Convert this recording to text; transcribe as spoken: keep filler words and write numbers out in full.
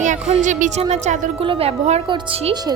এখন যে বিছানার চাদরগুলো ব্যবহার করছি।